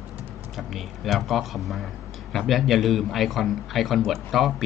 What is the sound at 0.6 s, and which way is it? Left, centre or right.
Speech, centre.